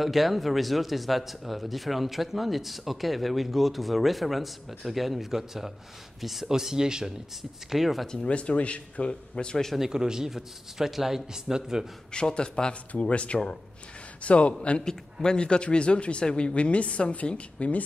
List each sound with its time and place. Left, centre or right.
0.0 s speech: centre
6.5 s speech: centre
7.7 s a man's voice: centre
8.3 s speech: left
9.3 s speech: left
9.8 s a man's voice: centre
12.1 s a man's voice: left
13.1 s speech: left
15.2 s speech: left
16.5 s speech: left